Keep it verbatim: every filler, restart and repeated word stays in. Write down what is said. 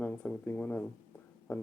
Samitiṃ vanaṃ.